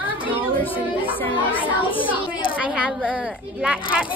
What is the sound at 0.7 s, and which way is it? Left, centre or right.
A child's voice, centre.